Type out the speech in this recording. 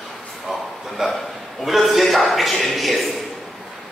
哦，真的，我们就直接讲 HMDS。